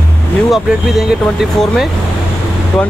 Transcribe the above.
New update भी देंगे 24 में।